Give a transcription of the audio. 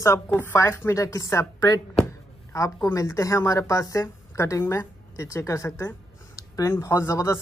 आपको 5 मीटर की सेपरेट आपको मिलते हैं हमारे पास से कटिंग में, ये चेक कर सकते हैं। प्रिंट बहुत ज़बरदस्त।